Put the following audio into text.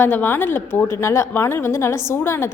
அந்த வாணலில் போட்டு நல்லா வாணல் வந்து நல்லா சூடானதுக்கு.